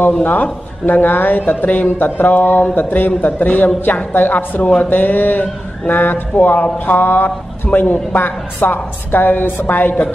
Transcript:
មណោះ ហ្នឹងហើយ តត្រៀមតត្រមតត្រៀមតត្រៀម ចាស់ទៅអត់ស្រួលទេណា ថ្ពាល់ផត ថ្មិញបាក់ សក់ស្កូវ ស្បែកក។